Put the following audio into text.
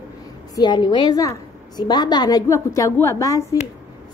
Si aliweza? Si baba anajua kuchagua basi.